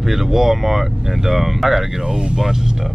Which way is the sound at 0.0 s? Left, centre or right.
Centre.